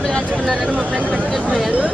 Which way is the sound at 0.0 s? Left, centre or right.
Centre.